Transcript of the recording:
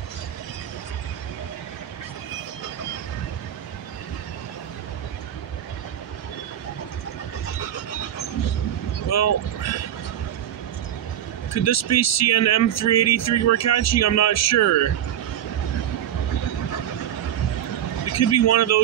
Well, could this be CNM 383 we're catching? I'm not sure. It could be one of those.